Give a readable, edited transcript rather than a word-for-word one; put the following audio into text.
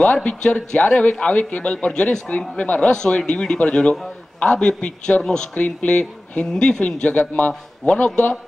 વાર પિક્ચર જ્યારે હવે આવે કેબલ પર, જેને સ્ક્રીન પ્લેમાં રસ હોય ડીવીડી પર જોજો. આ બે પિક્ચરનો screen play Hindi film જગતમાં one of the